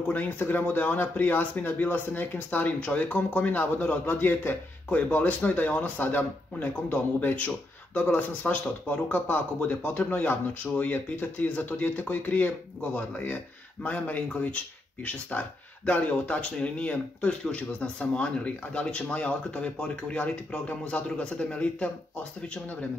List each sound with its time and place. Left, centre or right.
0.1 s speech: left
2.8 s speech: left